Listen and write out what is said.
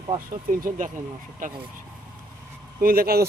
500 300 দেখেন, 500 টাকা পয়সা। তুমি দেখা।